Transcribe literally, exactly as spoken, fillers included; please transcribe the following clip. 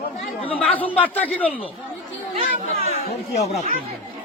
কিন্তু মাসুম বাচ্চা কি করলো? কি অপরাধ করলো?